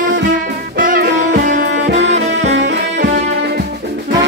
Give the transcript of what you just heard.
(no speech)